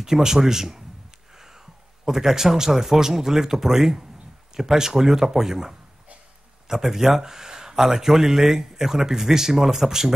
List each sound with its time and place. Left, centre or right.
0.0 s speech: centre
1.3 s a sound: centre
2.0 s speech: centre